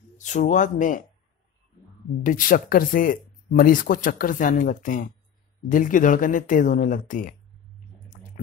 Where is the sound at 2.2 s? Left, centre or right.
Left.